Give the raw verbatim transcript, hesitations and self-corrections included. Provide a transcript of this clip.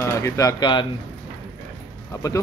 Kita akan apa tu?